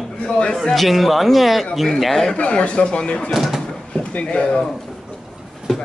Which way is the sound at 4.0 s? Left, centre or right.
Left.